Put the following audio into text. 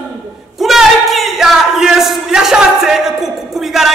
Mungu. Kubera iki Yesu yashatse kubigaragaza?